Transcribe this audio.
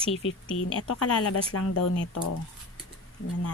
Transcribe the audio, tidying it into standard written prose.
C15. Ito kalalabas lang daw nito. Tingnan.